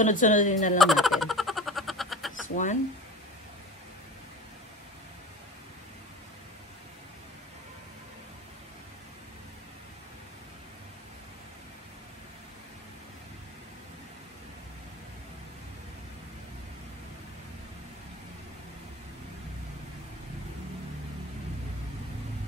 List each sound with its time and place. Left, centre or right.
0.0 s speech: left
0.7 s a sound: centre
2.4 s speech: left